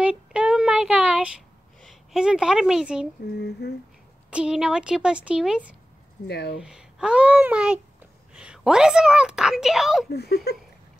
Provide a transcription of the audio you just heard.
It. Oh my gosh. Isn't that amazing? Mm-hmm. Do you know what 2 plus 2 is? No. Oh my. What has the world come to?